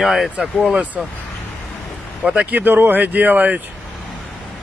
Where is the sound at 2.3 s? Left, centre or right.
Right.